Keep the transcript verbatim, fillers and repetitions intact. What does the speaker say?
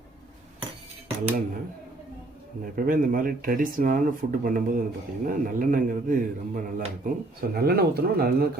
நல்லெண்ணெய். நம்ம எப்போவுமே இந்த மாதிரி ட்ரெடிஷ்னலான ஃபுட்டு பண்ணும்போது வந்து பார்த்திங்கன்னா நல்லெண்ணெய்ங்கிறது ரொம்ப நல்லாயிருக்கும். ஸோ நல்லெண்ணெய் ஊற்றணும், நல்லெண்ணெய்.